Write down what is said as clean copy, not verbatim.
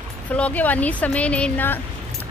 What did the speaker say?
Vlogyo waa nii sameynaynaa.